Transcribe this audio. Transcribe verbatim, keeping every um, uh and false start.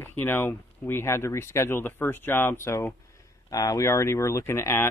You know, we had to reschedule the first job, so uh, we already were looking at